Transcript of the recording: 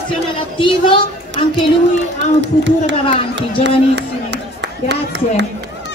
All'attivo, anche lui ha un futuro davanti, giovanissimi. Grazie.